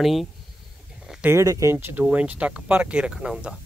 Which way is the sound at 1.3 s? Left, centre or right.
Right.